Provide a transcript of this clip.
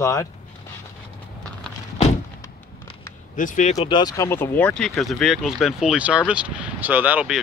Side. This vehicle does come with a warranty because the vehicle's been fully serviced, so that'll be a